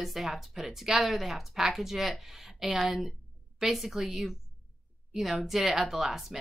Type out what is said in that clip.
They have to put it together, they have to package it, and basically you did it at the last minute.